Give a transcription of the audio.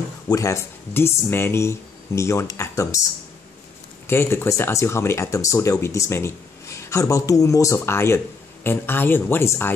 would have this many neon atoms. Okay, the question asks you how many atoms, so there will be this many. How about 2 moles of iron? And iron, what is iron?